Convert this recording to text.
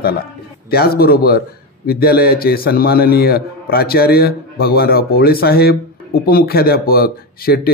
आला. त्याचबरोबर विद्यालयाचे सन्माननीय प्राचार्य भगवानराव पवळे साहेब, उपमुख्याध्यापक शेट्टे.